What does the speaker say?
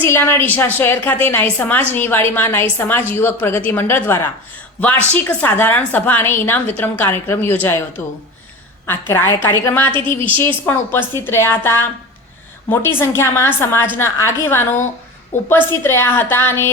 જિલ્લાના ડીસા શહેર ખાતે નાઈ સમાજની વાડીમાં નાઈ સમાજ યુવક પ્રગતિ મંડળ દ્વારા વાર્ષિક સાધારણ સભા અને ઇનામ વિતરણ કાર્યક્રમ યોજાયો હતો. આ કાર્યક્રમમાં અતિથિ વિશેષ પણ ઉપસ્થિત રહ્યા હતા. મોટી સંખ્યામાં સમાજના આગેવાનો ઉપસ્થિત રહ્યા હતા અને.